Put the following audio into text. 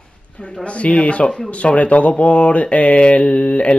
Sobre todo la primera Sí, parte sobre todo por el